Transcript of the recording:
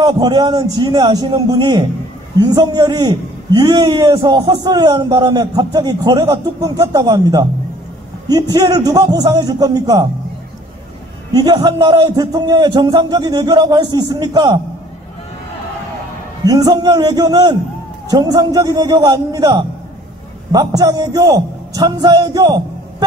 거래하는 지인의 아시는 분이 윤석열이 UAE에서 헛소리하는 바람에 갑자기 거래가 뚝 끊겼다고 합니다. 이 피해를 누가 보상해 줄 겁니까? 이게 한 나라의 대통령의 정상적인 외교라고 할 수 있습니까? 윤석열 외교는 정상적인 외교가 아닙니다. 막장 외교, 참사 외교,